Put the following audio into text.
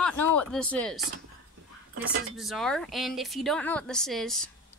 Not know what this is. This is bizarre, and if you don't know what this is,